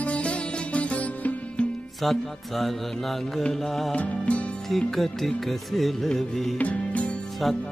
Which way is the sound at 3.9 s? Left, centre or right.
Left.